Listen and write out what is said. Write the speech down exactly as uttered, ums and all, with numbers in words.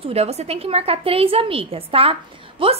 Você tem que marcar três amigas, tá? Você